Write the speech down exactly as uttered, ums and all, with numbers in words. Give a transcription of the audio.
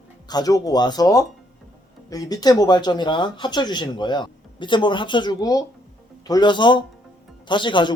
가져오고 와서 여기 밑에 모발점이랑 합쳐주시는 거예요. 밑에 모발 합쳐주고 돌려서 다시 가지고.